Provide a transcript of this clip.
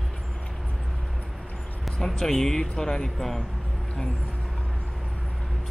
3.2리터라니까 한.